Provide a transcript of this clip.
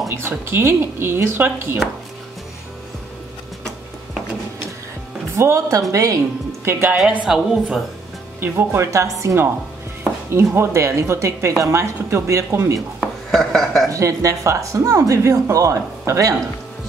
Isso aqui e isso aqui, ó. Vou também pegar essa uva e vou cortar assim, ó, em rodela. E vou ter que pegar mais porque o Bira comeu. Gente, não é fácil não, viu? Olha, tá vendo?